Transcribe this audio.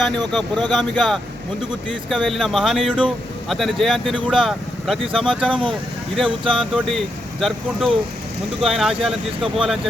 ఒక పురోగామిగా ముందుకు తీసుకువెళ్ళిన మహనీయుడు. అతని జయంతిని కూడా ప్రతి సంవత్సరము ఇదే ఉత్సాహంతో జరుపుకుంటూ ముందుకు ఆయన ఆశయాలను తీసుకుపోవాలని.